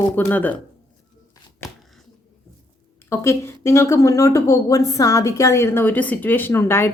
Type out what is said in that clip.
പോകുന്നത്. ഓക്കെ, നിങ്ങൾക്ക് മുന്നോട്ട് പോകുവാൻ സാധിക്കാതിരുന്ന ഒരു സിറ്റുവേഷൻ.